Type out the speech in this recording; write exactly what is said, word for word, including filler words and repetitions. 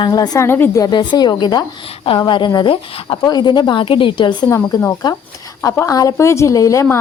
ക്ലാസ്സാണ് വിദ്യാഭ്യാസ യോഗ്യത വരുന്നത്. അപ്പോൾ ഇതിന്റെ ബാക്കി ഡീറ്റെയിൽസ് നമുക്ക് നോക്കാം. അപ്പോൾ ആലപ്പുഴ ജില്ലയിലെ.